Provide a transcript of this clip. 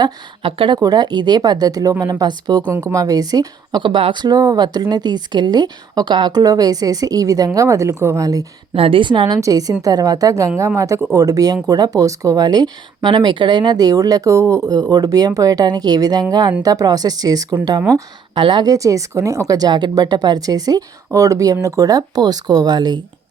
అక్కడ కూడా ఇదే పద్ధతిలో మనం పసుపు కుంకుమ వేసి ఒక బాక్స్లో వత్తుల్ని తీసుకెళ్ళి ఒక ఆకులో వేసేసి ఈ విధంగా వదులుకోవాలి. నదీ స్నానం చేసిన తర్వాత గంగామాతకు ఓడిబియ్యం కూడా పోసుకోవాలి. మనం ఎక్కడైనా దేవుళ్ళకు ఓడిబియ్యం పోయటానికి ఏ విధంగా అంతా ప్రాసెస్ చేసుకుంటామో అలాగే చేసుకొని ఒక జాకెట్ బట్ట పరిచేసి ఓడిబియ్యంను కూడా పోసుకోవాలి.